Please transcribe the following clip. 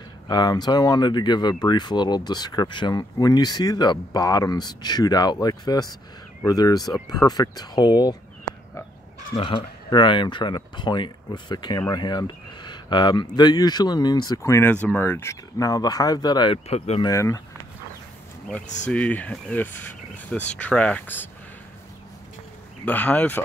So I wanted to give a brief little description. When you see the bottoms chewed out like this, where there's a perfect hole, here I am trying to point with the camera hand. That usually means the queen has emerged. Now the hive that I had put them in, let's see if this tracks. The hive